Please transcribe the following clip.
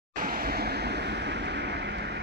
(no speech)